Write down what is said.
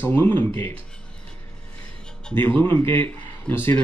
Aluminum gate. The aluminum gate, you'll see